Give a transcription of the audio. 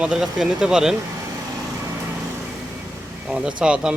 আমাদের কাছ থেকে নিতে পারেন। আমাদের চাওয়া দাম।